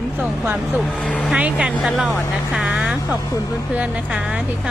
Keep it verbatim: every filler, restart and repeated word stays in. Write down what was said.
ส่งความสุขให้กันตลอดนะคะ ขอบคุณเพื่อนๆนะคะที่เข้า